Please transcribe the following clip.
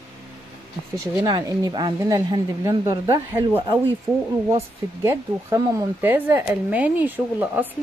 مفيش غنى عن ان يبقى عندنا ال hand blender ده، حلو قوي فوق الوصف بجد، وخامه ممتازة، الماني، شغل أصلي.